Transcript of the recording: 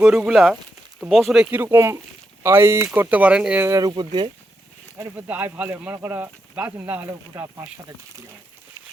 গরুগুলা তো বছরে কীরকম আয় করতে পারেন এর উপর দিয়ে? এর উপর তো আয় ভালো, মনে করো বাছুর না হলেও গোটা 5-7 বিক্রি হয়।